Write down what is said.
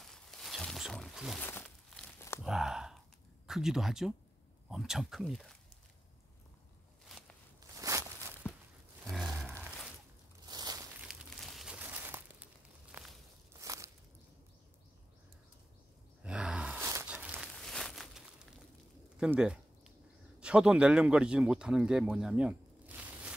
저 무서운 구렁이. 와, 크기도 하죠? 엄청 큽니다. 야, 참. 근데 혀도 낼름거리지 못하는 게 뭐냐면.